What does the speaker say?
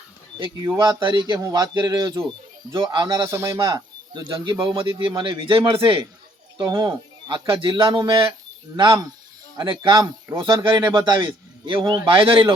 એક યુવા તરીકે હું વાત કરી રહ્યો છું, જો આવનારા સમયમાં જો જંગી બહુમતીથી મને વિજય મળશે તો હું આખા જિલ્લાનું મેં નામ અને કામ રોશન કરીને બતાવીશ, એ હું બાંયધરી લઉં.